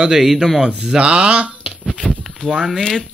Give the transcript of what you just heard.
Ovdje idemo za planetu.